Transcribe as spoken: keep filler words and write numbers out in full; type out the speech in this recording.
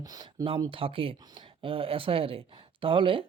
নাম থাকে এসআইআরে, তাহলে।